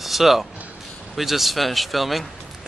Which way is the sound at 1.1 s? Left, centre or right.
Centre.